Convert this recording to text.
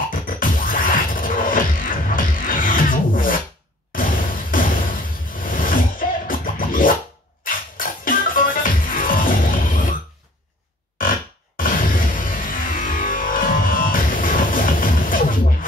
(no speech)